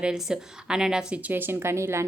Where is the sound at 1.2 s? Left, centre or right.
Right.